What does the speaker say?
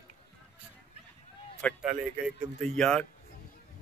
फट्टा लेके एकदम तैयार।